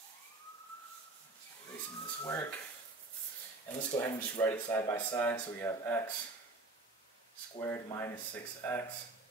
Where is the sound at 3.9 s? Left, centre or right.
Centre.